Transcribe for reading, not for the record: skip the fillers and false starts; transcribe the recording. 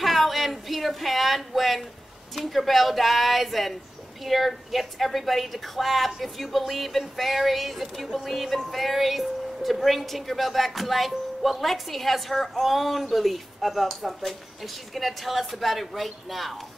How in Peter Pan, when Tinkerbell dies and Peter gets everybody to clap, if you believe in fairies, if you believe in fairies, to bring Tinkerbell back to life. Well, Lexi has her own belief about something, and she's going to tell us about it right now.